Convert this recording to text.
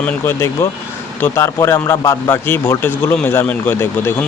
করে দেখব। তো তারপরে আমরা বাদ বাকি ভোল্টেজগুলো মেজারমেন্ট করে দেখব। দেখুন।